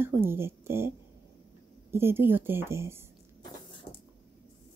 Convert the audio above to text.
風に入れる予定です。